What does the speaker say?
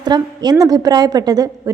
എന്നഭിപ്രായപ്പെട്ടത്.